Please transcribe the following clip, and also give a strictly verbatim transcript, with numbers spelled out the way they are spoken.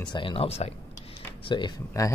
Inside and outside. So if I